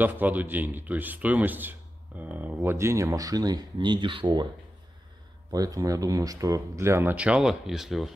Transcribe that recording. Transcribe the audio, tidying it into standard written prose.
Вкладывать деньги. То есть стоимость владения машиной не дешевая. Поэтому я думаю, что для начала, если